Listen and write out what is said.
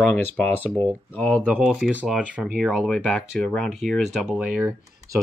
Strong as possible. All the whole fuselage from here all the way back to around here is double layer. So